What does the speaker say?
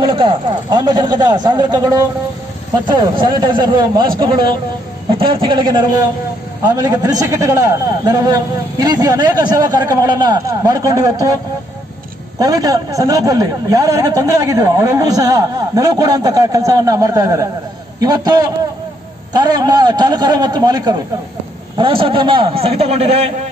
ಮೂಲಕ ಆಮ್ಲಜನಕದ ಸಾಂದ್ರಕಗಳು ಮತ್ತು ಸ್ಯಾನಿಟೈಸರ್, ಮಾಸ್ಕ್ಗಳು, ವಿದ್ಯಾರ್ಥಿಗಳಿಗೆ ನೆರವು, ಆಮೇಲೆ ದಿನಸಿ ಕಿಟ್ಗಳ ನೆರವು, ಈ ರೀತಿ ಅನೇಕ ಸೇವಾ ಕಾರ್ಯಕ್ರಮಗಳನ್ನ ಮಾಡಿಕೊಂಡು ಇವತ್ತು ಕೋವಿಡ್ ಸಂದರ್ಭದಲ್ಲಿ ಯಾರ್ಯಾರಿಗೆ ತೊಂದರೆ ಆಗಿದೆಯೋ ಅವರೆಲ್ಲರೂ ಸಹ ನೆರವು ಕೊಡುವಂತ ಕೆಲಸವನ್ನ ಮಾಡ್ತಾ ಇದ್ದಾರೆ. ಇವತ್ತು ಕಾರು ಚಾಲಕರು ಮತ್ತು ಮಾಲೀಕರು ಪ್ರವಾಸೋದ್ಯಮ ಸ್ಥಗಿತಗೊಂಡಿದೆ.